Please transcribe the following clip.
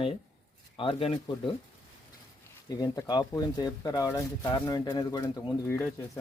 Organic food ఇవి ఇంత కాపు ఇంత ఏపుగా రావడానికి కారణం ఏంటనేది కూడా ఇంతకుముందు వీడియో చేశాను.